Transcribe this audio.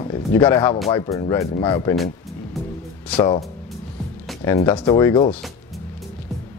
You gotta have a Viper in red, in my opinion. So, and that's the way it goes.